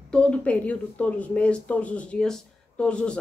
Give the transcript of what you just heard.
Todo período, todos os meses, todos os dias, todos os anos.